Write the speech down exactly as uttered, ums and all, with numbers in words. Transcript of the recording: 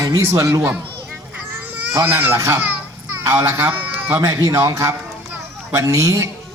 ให้มีส่วนร่วม เท่านั้นล่ะครับ เอาละครับพ่อแม่พี่น้องครับ วันนี้